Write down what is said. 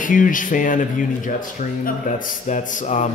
Huge fan of Unijetstream. That's